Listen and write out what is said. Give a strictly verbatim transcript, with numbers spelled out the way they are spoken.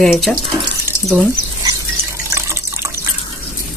याच्यात दोन.